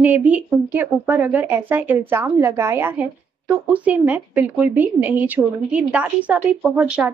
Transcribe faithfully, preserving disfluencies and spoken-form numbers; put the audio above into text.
ने भी उनके ऊपर अगर ऐसा इल्ज़ाम लगाया है तो उसे मैं बिल्कुल भी नहीं छोड़ूंगी। दादी साहब भी पहुंच जाती।